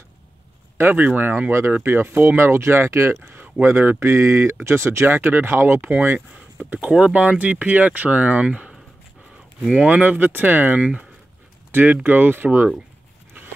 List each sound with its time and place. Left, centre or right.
0.7 s speech: right